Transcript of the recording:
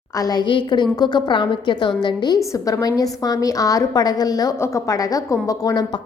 అలాగే ఇక్కడ ఇంకొక ప్రాముఖ్యత ఉందండి. సుబ్రహ్మణ్య స్వామి 6 పడగల్లో ఒక పడగ కుంభకోణం.